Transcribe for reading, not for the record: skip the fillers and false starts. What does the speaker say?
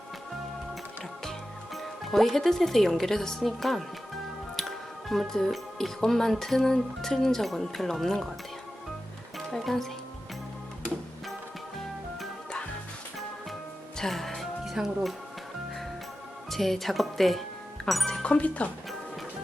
이렇게 거의 헤드셋에 연결해서 쓰니까 아무래도 이것만 트는 적은 별로 없는 것 같아요. 빨간색. 자, 이상으로 제 작업대, 제 컴퓨터.